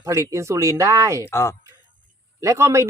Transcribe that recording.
ผลิตอินซูลินได้ และก็ไม่